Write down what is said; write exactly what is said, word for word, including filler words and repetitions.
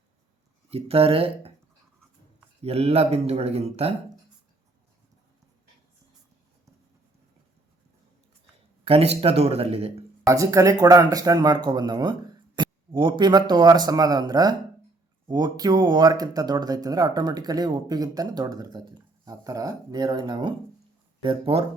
ಇತರೆ ಎಲ್ಲ ಬಿಂದುಗಳಿಗಿಂತ ಕನಿಷ್ಠ ದೂರದಲ್ಲಿದೆ. ಲಾಜಿಕಲಿ ಕೂಡ ಅಂಡರ್ಸ್ಟ್ಯಾಂಡ್ ಮಾಡ್ಕೊಬೋದು ನಾವು. ಒ ಪಿ ಮತ್ತು ಒ ಆರ್ ಸಮಾನ ಅಂದ್ರೆ O Q O ಆರ್ಗಿಂತ ದೊಡ್ಡದೈತೆ ಅಂದ್ರೆ ಆಟೋಮೆಟಿಕಲಿ ಒ ಪಿಗಿಂತನೂ ದೊಡ್ಡದಿರ್ತೈತಿ. ಆ ಥರ ನೇರವಾಗಿ ನಾವು ದೇರ್ಫೋರ್.